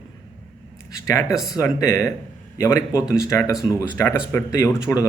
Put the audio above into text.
Status అంటే ఎవరికి పోతుంది స్టేటస్? నువ్వు స్టేటస్ పెడితే ఎవరు చూడగలరు?